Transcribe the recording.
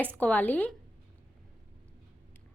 వేసుకోవాలి.